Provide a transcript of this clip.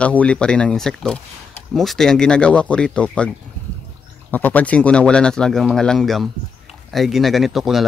Nakakahuli pa rin ng insekto. Mostly, ang ginagawa ko rito, pag mapapansin ko na wala na talagang mga langgam, ay ginaganito ko na.